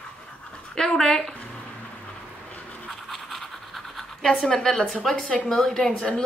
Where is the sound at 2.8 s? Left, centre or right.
Centre.